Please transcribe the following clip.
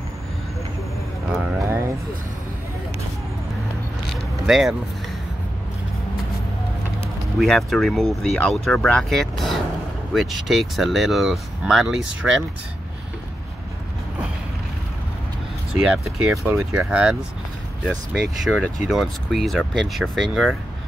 Alright. Then we have to remove the outer bracket, which takes a little manly strength. So you have to be careful with your hands. Just make sure that you don't squeeze or pinch your finger.